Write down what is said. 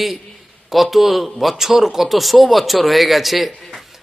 কত বছর, কত শো বছর হয়ে গেছে।